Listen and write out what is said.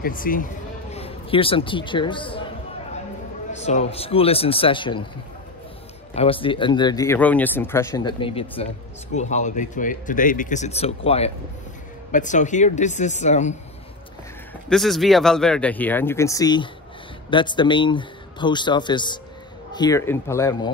You can see here's some teachers. So school is in session. I was under the erroneous impression that maybe it's a school holiday today because it's so quiet. But so here, this is Via Valverde here, and you can see that's the main post office here in Palermo.